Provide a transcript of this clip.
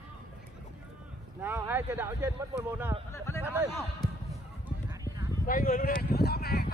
Nào, hai tiền đạo trên mất 1-1 nào. Quay người luôn đi.